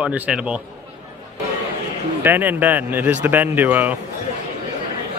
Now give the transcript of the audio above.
Understandable. Ben and Ben, it is the Ben duo.